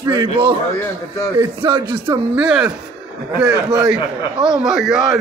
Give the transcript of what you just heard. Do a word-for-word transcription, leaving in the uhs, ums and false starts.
People. Oh, yeah, it does. It's not just a myth that, like, oh my God.